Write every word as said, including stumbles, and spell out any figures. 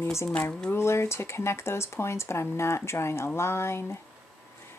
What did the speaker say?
I'm using my ruler to connect those points, but I'm not drawing a line.